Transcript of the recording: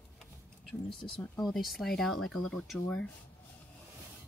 Which one is this one? Oh, they slide out like a little drawer.